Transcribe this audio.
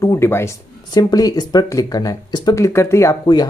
To device, simply इस पर click करना है। इस पर क्लिक करते ही आपको यहाँ